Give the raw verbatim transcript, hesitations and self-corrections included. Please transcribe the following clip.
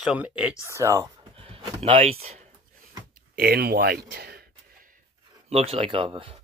Itself. Nice and white. Looks like a